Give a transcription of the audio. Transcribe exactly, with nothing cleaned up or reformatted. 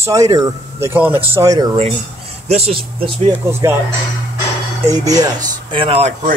Exciter, they call an exciter ring. This is this vehicle's got A B S, anti-lock brakes.